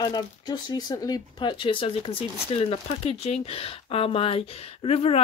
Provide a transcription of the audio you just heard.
And I've just recently purchased, as you can see, they're still in the packaging, are my River.